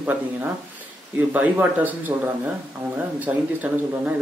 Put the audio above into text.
பார்த்தீங்கன்னா இது பைவாட்டர்ஸ்ன்னு சொல்கிறாங்க. அவங்க சயின்டிஸ்ட் என்ன சொல்கிறாங்கன்னா,